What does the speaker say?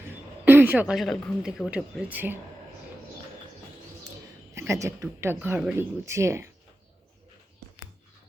সকাল সকাল ঘুম থেকে উঠে পড়েছি। এক হাজার টুকটাক ঘর বাড়ি গুছিয়ে।